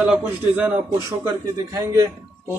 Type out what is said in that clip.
कुछ डिज़ाइन आपको शो करके दिखाएंगे। तो।